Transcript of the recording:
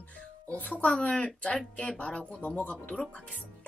소감을 짧게 말하고 넘어가 보도록 하겠습니다.